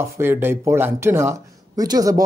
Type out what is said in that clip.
Half-wave dipole antenna, which was about